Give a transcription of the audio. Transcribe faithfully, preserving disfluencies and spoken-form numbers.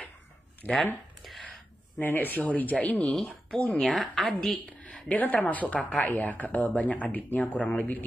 Dan nenek si Holija ini punya adik. Dia kan termasuk kakak ya, banyak adiknya, kurang lebih.